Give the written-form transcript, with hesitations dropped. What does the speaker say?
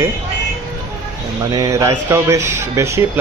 মানে রাইসটাও বেশ বেশি।